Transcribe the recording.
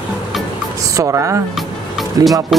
Sora 50.